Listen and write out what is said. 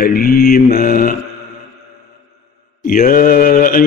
أليما. يا.